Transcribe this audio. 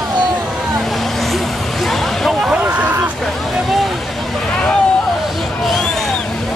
Não vão, Jesus, cara.